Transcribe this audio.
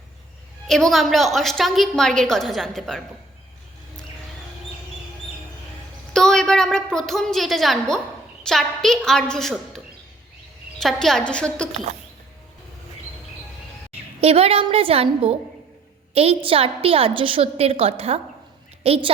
এবং আমরা অষ্টাঙ্গিক মার্গের কথা জানতে পারব। তো এবার আমরা প্রথম যেটা জানব, চারটি আর্য সত্য। চারটি আর্য সত্য কী? এবার আমরা জানব এই চারটি আর্য সত্যের কথা। এই।